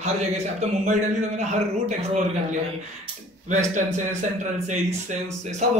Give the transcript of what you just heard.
हर जगह से। अब तो मुंबई दिल्ली तो मैंने हर रूट एक्सप्लोर कर लिया, वेस्टर्न से, सेंट्रल से, ईस्ट से, उससे सब।